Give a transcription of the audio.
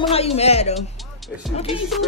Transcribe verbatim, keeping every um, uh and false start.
How you mad though? That shit disrespectful.